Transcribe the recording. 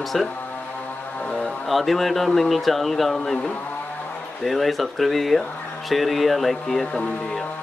ആദ്യമായിട്ടാണ് നിങ്ങൾ ചാനൽ കാണുന്നതെങ്കിൽ ദയവായി സബ്സ്ക്രൈബ് ചെയ്യുക, ഷെയർ ചെയ്യുക, ലൈക്ക് ചെയ്യുക, കമൻറ്റ് ചെയ്യുക.